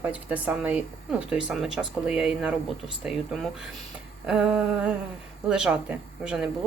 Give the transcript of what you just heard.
В той самий час, коли я і на роботу встаю. Тому лежати вже не було.